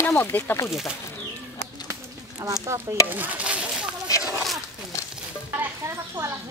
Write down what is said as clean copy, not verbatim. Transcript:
না মধ্যেটা পুড়িয়ে যায়। আমার তো অত ইয়ে নেই।